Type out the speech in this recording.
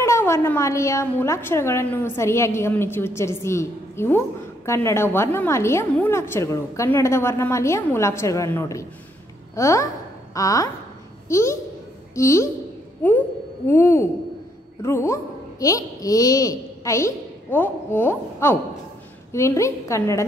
ಕನ್ನಡ ವರ್ಣಮಾಲೆಯ ಮೂಲಾಕ್ಷರಗಳನ್ನು ಸರಿಯಾಗಿ ಗಮನಿಸಿ ಉಚ್ಚರಿಸಿ. ಇವು ಕನ್ನಡ ವರ್ಣಮಾಲೆಯ ಮೂಲಾಕ್ಷರಗಳು. ಕನ್ನಡದ ವರ್ಣಮಾಲೆಯ ಮೂಲಾಕ್ಷರಗಳನ್ನು ನೋಡ್ರಿ. ಅ, ಆ, ಇ, ಈ, ಉ, ಊ, ರು, A, A, I, O, ಓ, ಔ. ಇವೇನ್ರಿ ಕನ್ನಡದ.